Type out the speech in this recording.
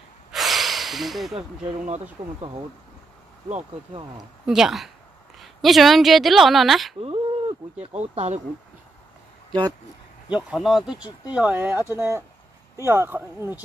Mình đây có chơi luôn nó, tôi chỉ có một tổ lo cơ theo. Dạ. Nhưng mà nó chơi tới lọ nó nè. Ừ, của chơi câu ta đấy của. Giờ khó nó tôi chỉ tôi giờ ở trên này, tôi giờ.